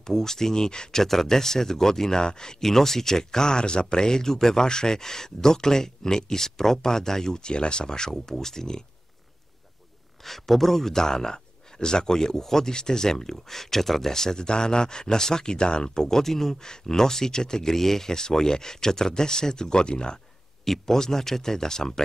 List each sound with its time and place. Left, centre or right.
0.0 s speech: centre
0.9 s speech: centre
2.6 s speech: centre
10.2 s speech: centre; by 20.2 s left
20.8 s speech: centre